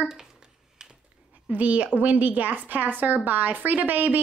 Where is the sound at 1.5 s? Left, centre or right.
Right.